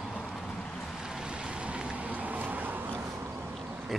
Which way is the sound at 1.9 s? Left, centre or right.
Right.